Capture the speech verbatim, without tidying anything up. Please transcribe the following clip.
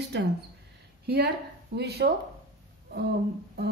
Systems. Here we show um,